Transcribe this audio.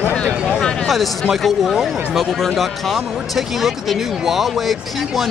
Hi, this is Michael Oryl of MobileBurn.com, and we're taking a look at the new Huawei P1